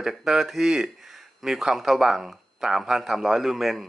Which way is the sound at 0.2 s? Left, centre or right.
Centre.